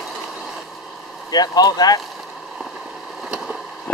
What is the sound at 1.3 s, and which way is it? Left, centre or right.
Speech, left.